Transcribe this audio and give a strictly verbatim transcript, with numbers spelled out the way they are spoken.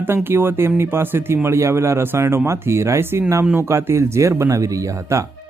આતંકીઓ તેમની પાસેથી મળી આવેલા રસાયણોમાંથી રાયસિન નામનું કાતિલ ઝેર બનાવી રહ્યા હતા.